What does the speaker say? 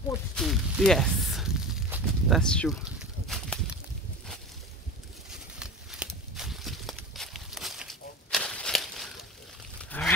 Yes, that's true. All